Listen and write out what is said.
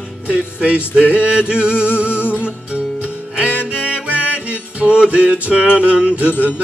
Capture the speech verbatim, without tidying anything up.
They faced their doom, and they waited for their turn under the